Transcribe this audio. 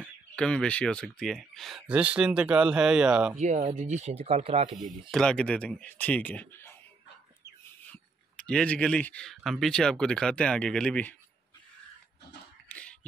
कमी बेशी हो सकती है। रजिस्टर इंतकाल है या ये रजिस्टर इंतकाल करा के दे दीजिए, करा के दे देंगे, ठीक है। ये जी गली हम पीछे आपको दिखाते हैं, आगे गली भी।